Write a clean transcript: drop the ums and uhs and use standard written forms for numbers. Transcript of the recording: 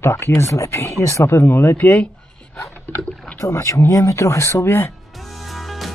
Tak, jest lepiej. Jest na pewno lepiej. To naciągniemy trochę sobie.